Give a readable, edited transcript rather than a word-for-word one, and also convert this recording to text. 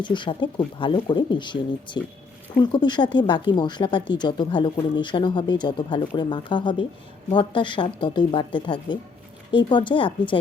কিছুর সাথে খুব ভালো করে মিশিয়ে নিচ্ছি। ফুলকপির সাথে বাকি মশলাপাতি যত ভালো করে মেশানো হবে, যত ভালো করে মাখা হবে, ভর্তার স্বাদ ততই বাড়তে থাকবে। এই পর্যায়ে আপনি চাইলে